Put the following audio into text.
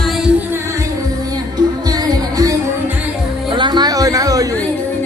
กำลังนายเอ่ยนายเอ่ยอยู่